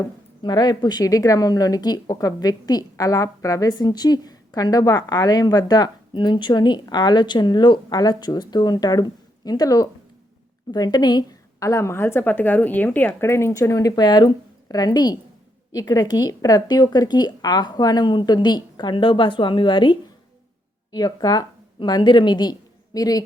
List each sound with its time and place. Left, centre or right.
0.4 s a woman's voice: left
13.5 s a woman's voice: left
20.9 s a woman's voice: left
23.0 s speech: left